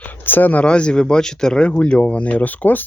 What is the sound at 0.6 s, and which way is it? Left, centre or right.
Speech, left.